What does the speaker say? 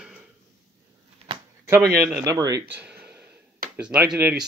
Coming in at number 8 is 1986.